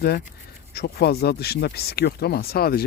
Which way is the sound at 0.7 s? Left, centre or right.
Left.